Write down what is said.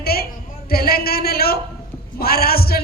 అంటే తెలంగాణలో మా రాష్ట్రం.